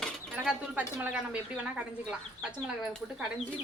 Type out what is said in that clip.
மிளகாத்தூள், பச்சை மிளகாய் நம்ம எப்படி வேணால் கடைஞ்சிக்கலாம். பச்சை மிளகாய் போட்டு கடைஞ்சி.